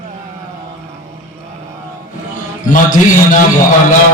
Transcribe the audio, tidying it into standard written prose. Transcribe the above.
Medina ওয়ালা।